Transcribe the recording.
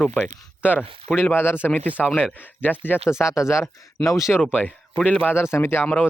रुपये. तर पुढील बाजार समिती सावनेर, जास्तीत जास्त 7,900 रुपये. पुढील बाजार समिती अमरावती.